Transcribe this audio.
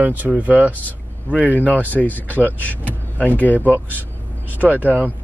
Going to reverse, really nice easy clutch and gearbox, straight down.